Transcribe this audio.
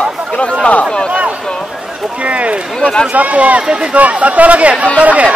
일어선다. 오케이. 리버스로 잡고 세팅 더 단단하게, 단단하게.